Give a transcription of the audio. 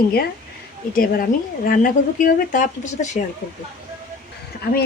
এটা এবার আমি রান্না করবো কীভাবে তা আপনাদের সাথে শেয়ার করব। আমি।